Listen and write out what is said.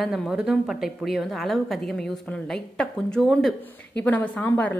அந்த மருதம் பட்டை பொடியை வந்து அளவுக்கு அதிகமாக யூஸ் பண்ணலாம். லைட்டாக கொஞ்சோண்டு இப்போ நம்ம சாம்பாரில்.